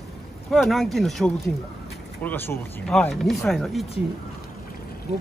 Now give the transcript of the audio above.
これは南京の勝負キング。これが勝負キング。はい、2歳の1。